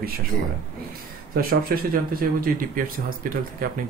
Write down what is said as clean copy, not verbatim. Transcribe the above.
বিশ্বাস করেন। স্যার, সবশেষে জানতে চাইবো যে ডিপিআরসি হসপিটাল থেকে আপনি